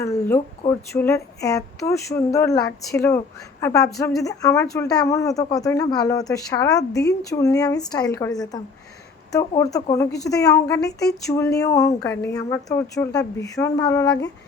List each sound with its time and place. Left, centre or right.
0.0 s speech: centre
10.8 s speech: left
11.1 s speech: centre